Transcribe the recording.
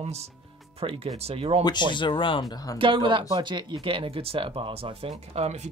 Pretty good. So you're on point. Which is around $100. Go with that budget, you're getting a good set of bars, I think. If you